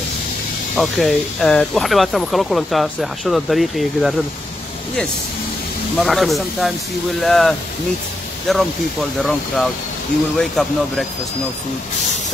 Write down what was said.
Okay, wax dhibaata ma kala kulantaa seexashada dariiqa iyo gidaarada? Yes. Marmar Ka mid ah? Sometimes you will meet the wrong people, the wrong crowd. You will wake up, no breakfast, no food.